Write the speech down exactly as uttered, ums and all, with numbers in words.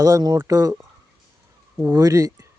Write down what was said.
അതങ്ങോട്ട് ഊരി.